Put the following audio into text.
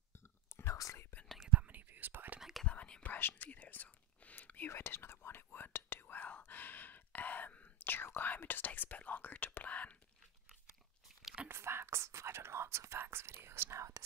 No Sleep and didn't get that many views, but I didn't get that many impressions either, so maybe if I did another one it would do well. Um, true crime, it just takes a bit longer to plan. And facts, I've done lots of facts videos now at this.